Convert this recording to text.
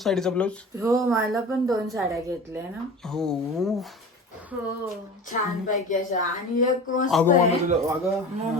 साडीचा ब्लाऊज. हो, मला पण दोन साड्या घेतल्या ना. हो. हो. छान पैकी अशा आणि एक मस्त आहे. अगं मम्मी, तुला अगं.